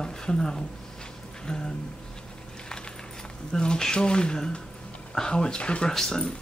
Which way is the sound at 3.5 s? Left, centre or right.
Centre.